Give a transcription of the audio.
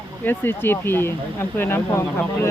SCGP อำเภอน้ำพองขับเคลื่อน